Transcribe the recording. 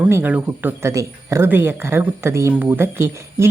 ಕರುಣೆಗಳು ಹುಟ್ಟುತ್ತದೆ, ಹೃದಯ ಕರಗುತ್ತದೆ ಎಂಬುದಕ್ಕೆ.